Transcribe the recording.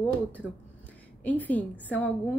Outro? Enfim, são alguns.